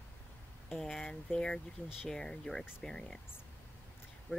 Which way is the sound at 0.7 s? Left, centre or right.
Centre.